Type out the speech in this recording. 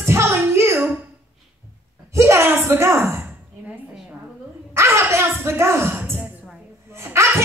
Telling you, he got to answer to God. I have to answer to God. That's right. I can't.